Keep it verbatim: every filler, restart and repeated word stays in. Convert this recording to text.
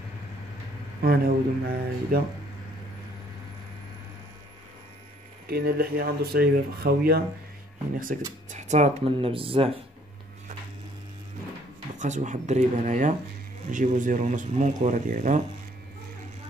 ونعاودو مع هيدا. كاينه اللحية عنده صعيبة خاوية، يعني خصك تحتاط منها بزاف. بقات واحد الضريبة هنايا، نجيبو zéro ونص المنقوره ديالها.